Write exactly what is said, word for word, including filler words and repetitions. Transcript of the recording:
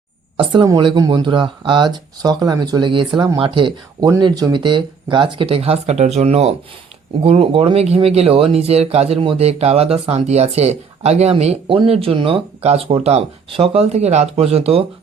আসসালামু আলাইকুম বন্ধুরা, আজ সকালে আমি চলে গিয়েছিলাম মাঠে অন্যের জমিতে গাছ কেটে ঘাস কাটার জন্য। গরু- গরমে ঘেমে গেলেও নিজের কাজের মধ্যে একটা আলাদা শান্তি আছে। আগে আমি অন্যের জন্য কাজ করতাম, সকাল থেকে রাত পর্যন্ত।